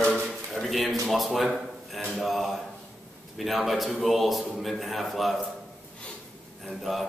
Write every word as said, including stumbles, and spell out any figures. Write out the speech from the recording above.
Every game's a must win, and uh, to be down by two goals with a minute and a half left, and uh,